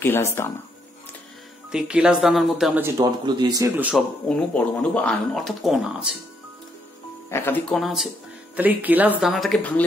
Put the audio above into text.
কেলাস দানা। তো এই কেলাস দানার মধ্যে আমরা যে ডটগুলো দিয়েছি এগুলো সব অণু, পরমাণু বা আয়ন, অর্থাৎ কণা আছে, একাধিক কণা আছে। তাহলে এই কেলাস দানাটাকে ভাঙলে